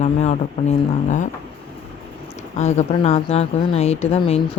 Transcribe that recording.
எல்லாமே ஆர்டர் பண்ணியிருந்தாங்க. அதுக்கப்புறம் நாத்தனாருக்கு வந்து நைட்டு தான் மெயின்.